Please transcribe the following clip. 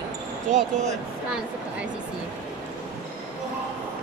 坐坐。当然是可爱兮兮。